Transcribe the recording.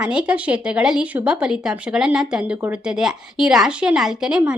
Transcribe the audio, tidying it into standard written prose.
ಅನೇಕ ಕ್ಷೇತ್ರಗಳಲ್ಲಿ ಶುಭ ಫಲಿತಾಂಶಗಳನ್ನು ತಂದುಕೊಡುತ್ತದೆ. ಈ ರಾಶಿಯ ನಾಲ್ಕನೇ.